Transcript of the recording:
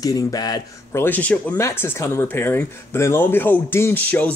Getting bad. Relationship with Max is kind of repairing, but then lo and behold, Dean shows